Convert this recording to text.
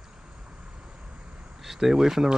Stay away from the